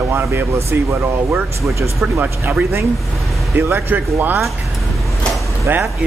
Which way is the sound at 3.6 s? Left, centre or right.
Right.